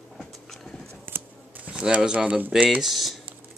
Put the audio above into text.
So that was all the base.